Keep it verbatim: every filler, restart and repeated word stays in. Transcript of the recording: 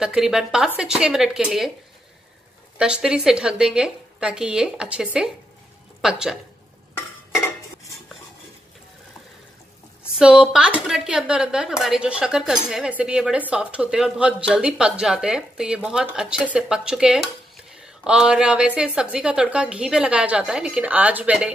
तकरीबन पांच से छह मिनट के लिए तश्तरी से ढक देंगे ताकि ये अच्छे से पक जाए। सो, पांच मिनट के अंदर अंदर हमारे जो शकरकंद है, वैसे भी ये बड़े सॉफ्ट होते हैं और बहुत जल्दी पक जाते हैं, तो ये बहुत अच्छे से पक चुके हैं। और वैसे सब्जी का तड़का घी में लगाया जाता है, लेकिन आज मैंने।